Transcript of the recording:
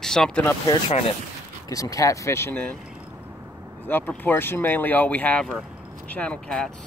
Something up here trying to get some catfishing in. The upper portion, mainly all we have are channel cats.